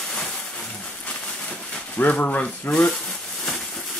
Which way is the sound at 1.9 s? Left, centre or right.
Left.